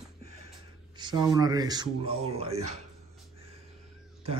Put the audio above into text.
Saunareissulla olla ja.